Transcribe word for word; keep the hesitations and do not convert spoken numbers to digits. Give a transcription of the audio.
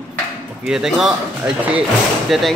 Okey, kita tengok Encik, kita tengok.